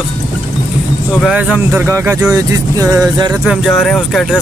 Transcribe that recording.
तो गाइस हम दरगाह का जो जिस ज़ियारत पे हम जा रहे हैं उसका एड्रेस।